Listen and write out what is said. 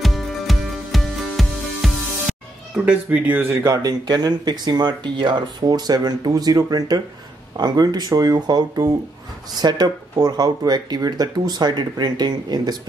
Today's video is regarding Canon Pixma TR4720 printer. I'm going to show you how to set up or how to activate the two-sided printing in this